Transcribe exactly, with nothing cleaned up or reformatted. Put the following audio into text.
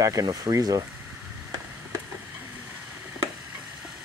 Back in the freezer.